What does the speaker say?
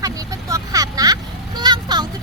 คันนี้เป็นตัวขับนะ เครื่อง